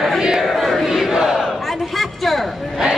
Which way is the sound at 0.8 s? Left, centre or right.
Centre.